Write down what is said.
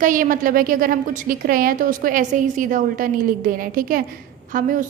का ये मतलब है कि अगर हम कुछ लिख रहे हैं तो उसको ऐसे ही सीधा उल्टा नहीं लिख देना है, ठीक है। हमें उस